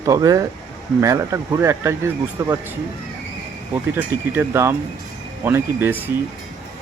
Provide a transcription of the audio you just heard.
তবে মেলাটা ঘুরে একটা জিনিস বুঝতে পারছি, প্রতিটা টিকিটের দাম অনেকই বেশি।